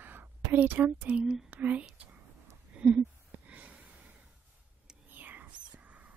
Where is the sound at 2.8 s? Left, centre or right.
Right.